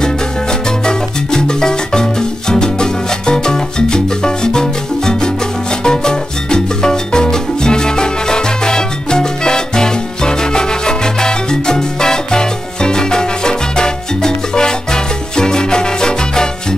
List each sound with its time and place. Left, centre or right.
0.8 s music: centre
2.5 s salsa music: centre